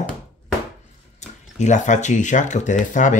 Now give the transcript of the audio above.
Y las salchichas que ustedes saben.